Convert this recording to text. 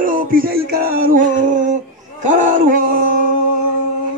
Pisa i kararuho, kararuho.